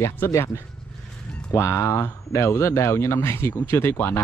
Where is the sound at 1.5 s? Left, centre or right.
Left.